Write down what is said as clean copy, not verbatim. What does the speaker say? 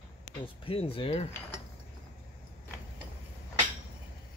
Those pins there.